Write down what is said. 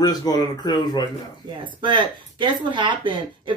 Risk going in the cribs right now. Yes, but guess what happened?